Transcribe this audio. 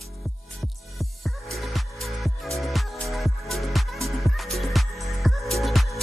(no speech)